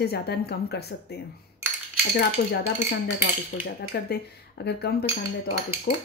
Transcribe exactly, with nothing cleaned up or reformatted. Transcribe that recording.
ज़्यादा कम कर सकते हैं। अगर आपको ज़्यादा पसंद है तो आप इसको ज़्यादा कर दें, अगर कम पसंद है तो आप इसको।